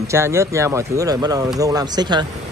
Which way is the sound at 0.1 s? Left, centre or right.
Centre.